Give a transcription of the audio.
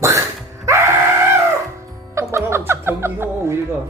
한번 하고 격리형 5일간.